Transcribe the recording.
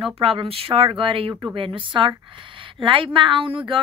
No problem sir, गएर YouTube हेर्नु sir. लाइभमा आउनु।